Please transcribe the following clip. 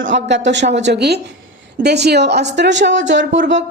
অজ্ঞাত সহযোগী দেশীয় অস্ত্রসহ জোরপূর্বক।